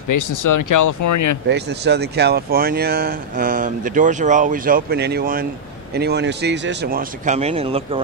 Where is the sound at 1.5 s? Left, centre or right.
Right.